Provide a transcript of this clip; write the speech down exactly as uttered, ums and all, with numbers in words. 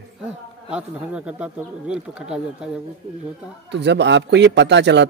हाँ, आत्महत्या करता तो रेल पर कटा जाता या कुछ होता। तो जब आपको ये पता चला।